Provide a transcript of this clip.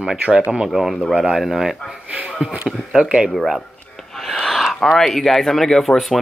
My trip. I'm going to go into the red eye tonight. Okay, Boo Rap. All right, you guys, I'm going to go for a swim.